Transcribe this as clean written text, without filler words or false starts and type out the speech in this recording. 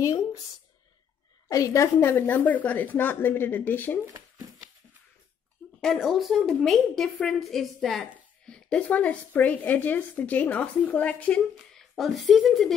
News. And it doesn't have a number because it's not limited edition. And also the main difference is that this one has sprayed edges, the Jane Austen collection, while the Seasons.